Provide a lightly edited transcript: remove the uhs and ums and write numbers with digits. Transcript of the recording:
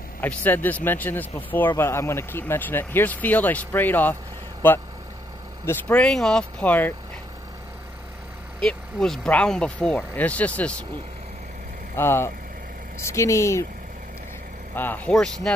I've said this, mentioned this before, but I'm going to keep mentioning it. Here's field I sprayed off, but the spraying off part, it was brown before. It's just this skinny horse.